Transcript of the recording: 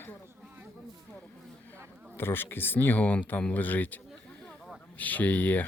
Трошки снігу вон там лежить. Ще є.